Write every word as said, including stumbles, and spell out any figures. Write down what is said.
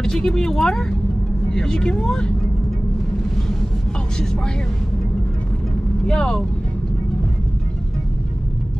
Did you give me a water? Yeah. Did you give me one? Oh, she's right here. Yo.